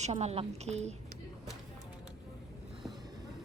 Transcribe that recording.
Siya malaki.